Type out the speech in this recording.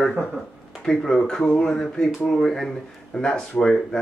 People who are cool and the people, and that's where.